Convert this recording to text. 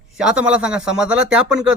आता मला सांगा, समाजाला त्या पण कळत.